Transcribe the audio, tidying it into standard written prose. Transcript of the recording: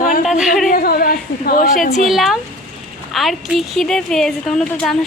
ঘন্টা ধরে বসেছিলাম, আর কি খিদে পেয়েছে তোমরা তো জানো।